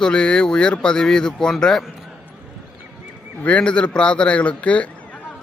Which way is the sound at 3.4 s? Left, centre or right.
Centre.